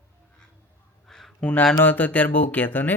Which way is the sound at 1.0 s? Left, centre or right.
Centre.